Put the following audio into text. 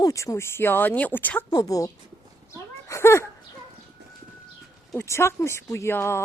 Uçmuş ya. Niye uçak mı bu? Uçakmış bu ya.